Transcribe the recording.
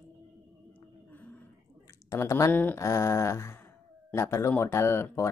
Teman-teman tidak perlu modal power.